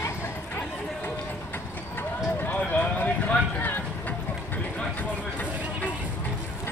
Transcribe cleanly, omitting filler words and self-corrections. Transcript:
Ah bah les cracks sont à l'ouest.